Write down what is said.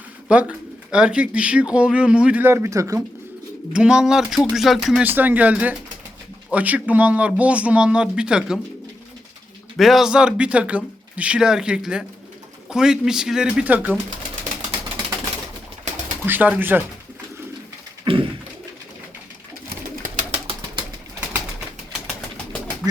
Bak erkek dişiyi kovalıyor. Nuhidiler bir takım. Dumanlar çok güzel kümesten geldi. Açık dumanlar, boz dumanlar bir takım. Beyazlar bir takım. Dişili erkekli. Kuveyt miskileri bir takım. Kuşlar güzel.